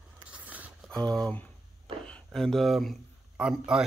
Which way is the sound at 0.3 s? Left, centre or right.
Centre.